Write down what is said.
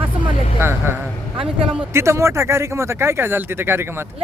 असं म्हणले ते. हा हा हा आम्ही त्याला मत तिथं मोठा कार्यक्रम होता, काय काय झालं तिथं कार्यक्रमात?